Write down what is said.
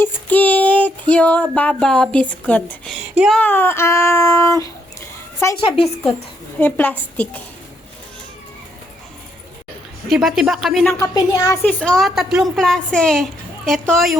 Biscuit, yo, baba, biscuit. Yo, Saisha biscuit. Yung plastic. Tiba-tiba kami ng kape ni Asis, oh, tatlong klase. Ito yung